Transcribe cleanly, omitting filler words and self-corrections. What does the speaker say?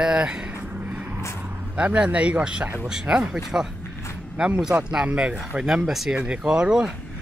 Nem lenne igazságos, nem? Hogyha nem mutatnám meg, vagy nem beszélnék arról,